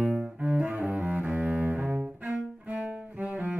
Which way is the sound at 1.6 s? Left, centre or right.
Centre.